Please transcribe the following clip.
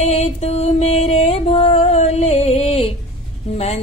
तू मेरे भोले।